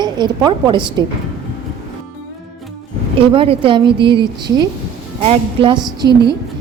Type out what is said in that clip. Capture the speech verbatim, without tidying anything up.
এরপর পরের স্টেপ। এবার এতে আমি দিয়ে দিচ্ছি এক গ্লাস চিনি।